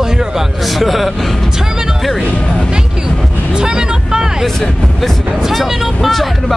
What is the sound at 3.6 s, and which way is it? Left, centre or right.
Speech, centre.